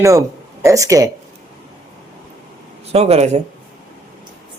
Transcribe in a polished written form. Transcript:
SK શું કરે છે?